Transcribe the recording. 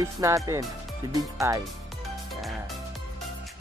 Natin, si Big Eye. Yan.